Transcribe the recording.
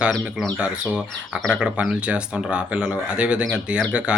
కార్మికులు ఉంటారు. సో, అక్కడక్కడ పనులు చేస్తుంటారు ఆ పిల్లలు. అదేవిధంగా దీర్ఘకాలిక.